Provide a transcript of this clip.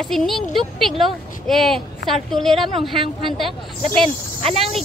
Lasi ning dukpiklo, Sar Tuliram Ronghang aphanta, lapen alangli